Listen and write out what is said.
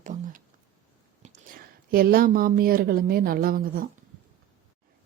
எல்லா மாமியார்களுமே நல்லவங்க தான்.